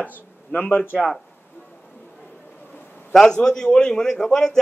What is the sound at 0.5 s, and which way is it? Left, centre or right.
Speech, left.